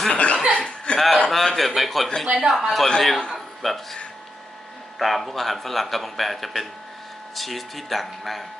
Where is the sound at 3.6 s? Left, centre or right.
Centre.